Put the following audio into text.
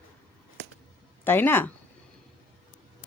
তাই না?